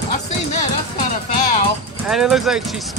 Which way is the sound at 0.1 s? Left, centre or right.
Left.